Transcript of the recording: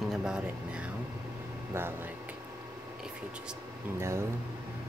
About it now, but like, if you just know.